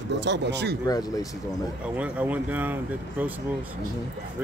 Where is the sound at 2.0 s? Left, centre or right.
Centre.